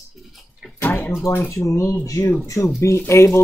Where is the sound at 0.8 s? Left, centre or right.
Left.